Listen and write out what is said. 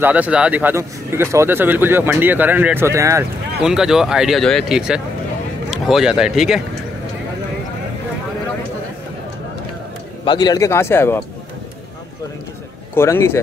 ज़्यादा से ज़्यादा दिखा दूँ, क्योंकि सौदे से बिल्कुल जो मंडी के करंट रेट्स होते हैं यार, उनका जो आइडिया जो है ठीक से हो जाता है, ठीक है। बाकी लड़के कहाँ से आए हो आप? कोरंगी से।